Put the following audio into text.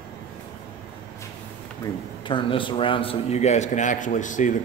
Let me turn this around so you guys can actually see the